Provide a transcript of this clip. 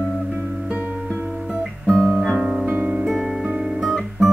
(no speech)